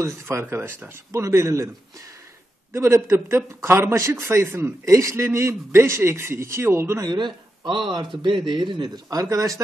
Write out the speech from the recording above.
Pozitif arkadaşlar. Bunu belirledim. Dıp dıp dıp dıp karmaşık sayısının eşleniği 5 eksi 2 olduğuna göre A artı B değeri nedir? Arkadaşlar.